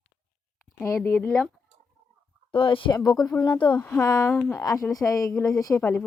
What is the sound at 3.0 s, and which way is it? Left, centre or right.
Speech, left.